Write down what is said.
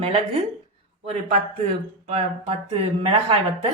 மிளகு, ஒரு 10 மிளகாய் வத்தல்.